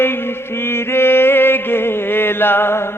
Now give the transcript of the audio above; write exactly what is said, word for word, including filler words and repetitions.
ফিরে গেলাম।